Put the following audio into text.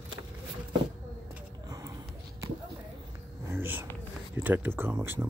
Here's Detective Comics number.